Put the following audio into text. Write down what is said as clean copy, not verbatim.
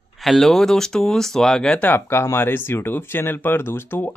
Hello दोस्तों, स्वागत है आपका हमारे इस यूट्यूब चैनल पर। दोस्तों,